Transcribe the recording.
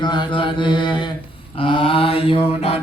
gacchati. Āyu